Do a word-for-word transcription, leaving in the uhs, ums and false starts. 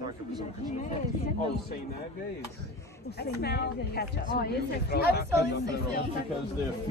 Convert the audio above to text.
Ó, o sem neve é esse. I smell ketchup. Ó, esse aqui. Because they're.